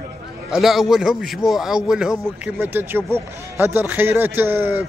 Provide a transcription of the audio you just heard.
على أولهم جموع، أولهم كما تشوفوا هذا الخيرات.